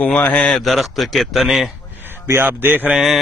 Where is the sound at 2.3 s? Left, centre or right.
Right.